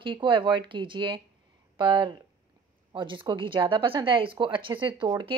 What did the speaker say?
घी को अवॉइड कीजिए, पर और जिसको घी ज़्यादा पसंद है इसको अच्छे से तोड़ के।